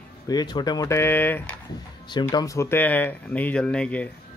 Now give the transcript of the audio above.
तो ये छोटे मोटे सिम्टम्स होते हैं नहीं जलने के।